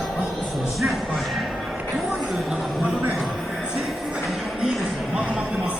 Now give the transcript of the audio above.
そうですね。はい。どういう制球が非常にいいですよ。まとまってます。